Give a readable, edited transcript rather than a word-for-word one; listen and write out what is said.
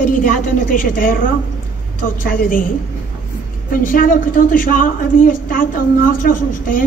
Caritat en aquesta terra, tot s'ha de dir. Pensava que tot això havia estat el nostre sostén.